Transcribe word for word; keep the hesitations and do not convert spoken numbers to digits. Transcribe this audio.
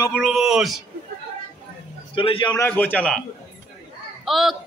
অপূর্ব বোস। চলেছি আমরা গোচালা। ও।